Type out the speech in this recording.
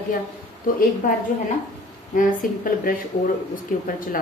गया तो एक बार जो है ना सिंपल ब्रश और उसके ऊपर चला।